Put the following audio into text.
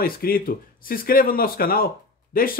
É inscrito, se inscreva no nosso canal, deixe